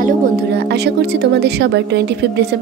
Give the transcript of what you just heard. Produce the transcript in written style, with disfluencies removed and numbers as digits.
Hello বন্ধুরা, আশা করছি তোমাদের সবার 25 ডিসেম্বর।